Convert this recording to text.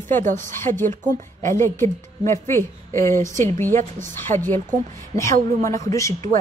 افاده للصحة ديالكم على قد ما فيه سلبيات للصحة ديالكم. نحاولوا ما ناخذوش الدواء.